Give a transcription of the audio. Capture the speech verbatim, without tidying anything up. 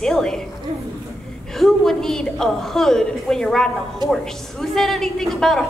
Silly. Who would need a hood when you're riding a horse? Who said anything about a